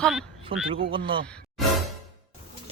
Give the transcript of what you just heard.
손 들고 건너.